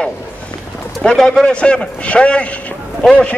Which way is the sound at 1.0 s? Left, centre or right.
Centre.